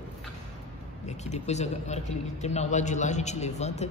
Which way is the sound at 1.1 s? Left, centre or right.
Centre.